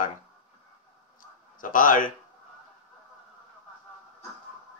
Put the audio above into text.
Sabal.